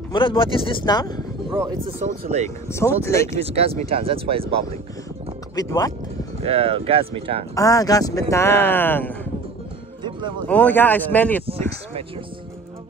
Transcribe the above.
Murad, what is this now? Bro, it's a salt lake. Salt lake. With gas methane. That's why it's bubbling. With what? Gas methane. Ah, gas methane. Deep level. Oh yeah, I smell it. 6 meters.